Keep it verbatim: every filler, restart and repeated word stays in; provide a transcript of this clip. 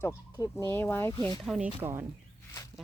จบคลิปนี้ไว้เพียงเท่านี้ก่อน